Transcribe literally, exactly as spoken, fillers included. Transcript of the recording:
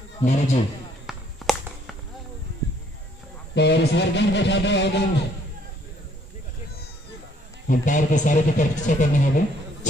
मानव जी और इस बार गेंद उठा दो और गेंद अंपायर के इशारे की प्रतीक्षा करनी होगी।